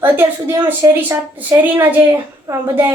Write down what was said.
અત્યાર સુધી અમે શેરીના જે બધા.